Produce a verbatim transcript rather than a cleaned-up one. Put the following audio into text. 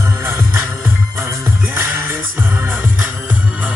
Murder, murder, murder. Yeah, it's murder, murder, murder.